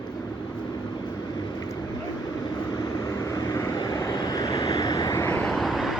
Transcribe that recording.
(no speech)